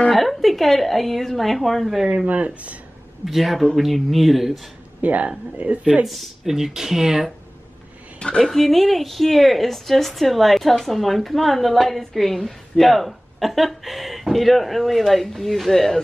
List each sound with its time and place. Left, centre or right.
0.1 s speech: centre
2.2 s speech: right
3.3 s speech: centre
5.0 s speech: right
6.0 s speech: centre
8.4 s speech: centre